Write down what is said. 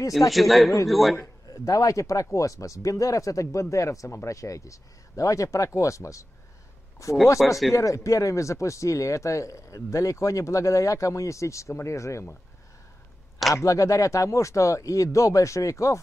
И начинают убивать. Давайте про космос. Бендеровцы так к бендеровцам обращайтесь. Давайте про космос. В космос первыми запустили. Это далеко не благодаря коммунистическому режиму, а благодаря тому, что и до большевиков.